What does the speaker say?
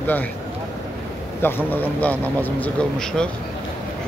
Yaxınlığında namazımızı qılmışıq.